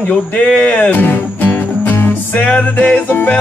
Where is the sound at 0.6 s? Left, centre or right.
Left.